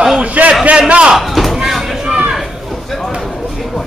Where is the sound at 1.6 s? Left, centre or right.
Centre.